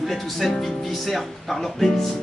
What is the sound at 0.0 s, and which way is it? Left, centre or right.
Speech, centre.